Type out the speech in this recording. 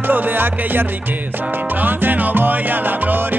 De aquella riqueza. Entonces no voy a la gloria.